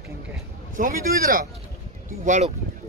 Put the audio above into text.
सोमी तू इधर आ, तू वाड़ो।